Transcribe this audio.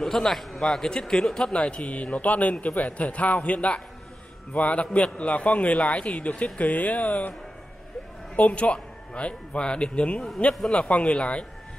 Nội thất này và cái thiết kế nội thất này thì nó toát lên cái vẻ thể thao hiện đại, và đặc biệt là khoang người lái thì được thiết kế ôm trọn. Đấy, và điểm nhấn nhất vẫn là khoang người lái.